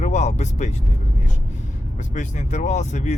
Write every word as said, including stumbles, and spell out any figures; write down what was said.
Інтервал, безпечний, верніше. Безпечний інтервал собі.